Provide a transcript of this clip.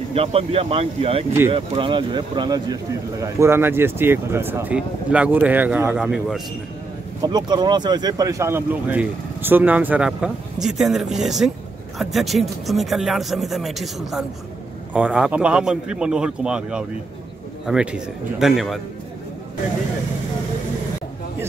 ज्ञापन दिया, मांग किया है कि पुराना जो है पुराना जीएसटी लगाए, पुराना जीएसटी 1% ही लागू रहेगा आगामी वर्ष में। हम लोग कोरोना से वैसे ही परेशान हम लोग हैं। जी, शुभ नाम सर आपका? जितेंद्र विजय सिंह, अध्यक्ष ईंट उद्यमी कल्याण समिति अमेठी सुल्तानपुर। और आप? महामंत्री मनोहर कुमार गावरी, अमेठी से। धन्यवाद।